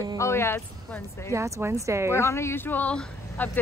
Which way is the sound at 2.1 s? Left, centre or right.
Centre.